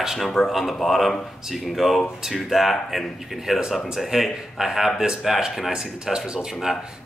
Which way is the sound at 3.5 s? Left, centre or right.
Centre.